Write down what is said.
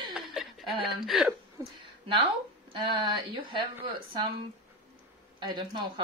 Now you have some, I don't know how.